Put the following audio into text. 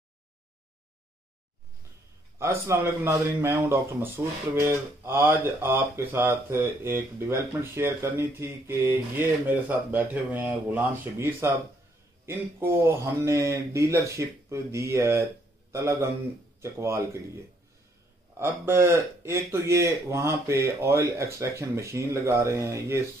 अस्सलाम वालेकुम नाज़रीन, मैं हूं डॉक्टर मसूद परवेज़। आज आपके साथ एक डेवलपमेंट शेयर करनी थी कि ये मेरे साथ बैठे हुए हैं ग़ुलाम शबीर साहब। इनको हमने डीलरशिप दी है तलागंग चकवाल के लिए। अब एक तो ये वहाँ पे oil extraction machine लगा रहे हैं, ये।